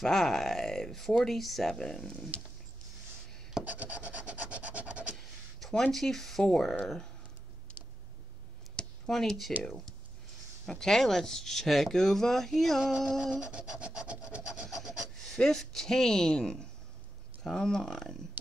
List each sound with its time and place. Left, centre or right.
0.0 s speech: centre
3.7 s rub: centre
5.1 s speech: centre
8.7 s a sound: centre
9.6 s speech: centre
13.3 s wood: centre
15.3 s speech: centre